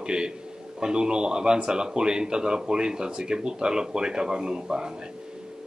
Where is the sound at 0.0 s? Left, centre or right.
Right.